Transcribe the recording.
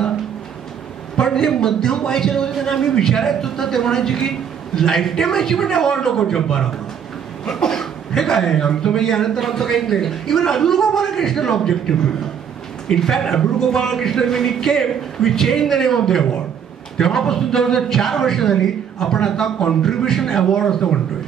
पण जे मध्यम वयाचे लोक होते त्यांना आम्ही विचारायचो तर ते म्हणायचे की life time achievement award नको जब्बार आम्हाला. हे काय आहे आमचं, म्हणजे यानंतर आमचं काहीच नाही. Even Adoor Gopalakrishnan objected to. In fact, Adoor Gopalakrishnan, when he came, we changed the name of the award. तेव्हापासून जवळजवळ 4 वर्ष झाली, आपण आता कॉन्ट्रीब्युशन अवॉर्ड असं म्हणतोय.